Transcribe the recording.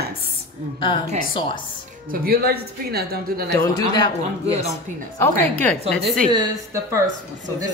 Sauce. So if you're allergic to peanuts, don't do the last one. Don't do that one. I'm good on peanuts. Okay, good. So this is the first one. So this